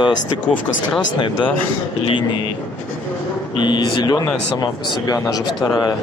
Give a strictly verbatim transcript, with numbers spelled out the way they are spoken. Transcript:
Стыковка с красной, да, линией. И зеленая сама по себе, она же вторая.